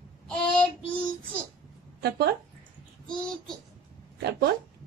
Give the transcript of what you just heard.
A B C. তারপর? D D. তারপর?